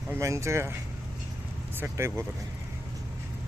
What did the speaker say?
అవి మంచిగా సెట్ అయిపోతున్నాయి.